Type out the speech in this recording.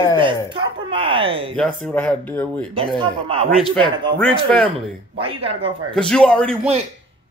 That's compromise. Y'all see what I had to deal with? That's compromise. Rich family. Rich family. Why you gotta go first? Because you already went.